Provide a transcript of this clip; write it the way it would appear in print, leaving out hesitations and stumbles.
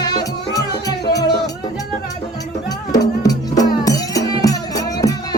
సూర్యచంద్ర రాజులను రా.